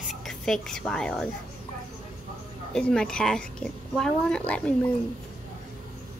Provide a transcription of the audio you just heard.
Fix files. Is my task. Why won't it let me move?